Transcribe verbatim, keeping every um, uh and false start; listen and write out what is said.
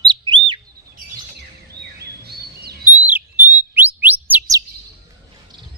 (no speech)